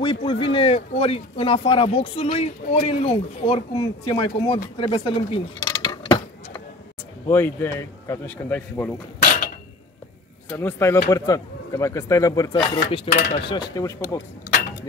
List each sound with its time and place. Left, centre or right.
0.0 s speech: left
4.7 s coin: left
7.2 s speech: centre
10.6 s speech: centre